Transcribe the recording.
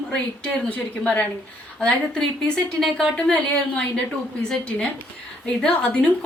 Rate ആയിരുന്നു ശരിക്കും പറയുകയാണെങ്കിൽ. അതായത് 3 പീസ് സെറ്റിനെക്കാട്ടും വിലയായിരുന്നു അതിന്റെ 2 പീസ് സെറ്റിന്. ഇത് അതിനും.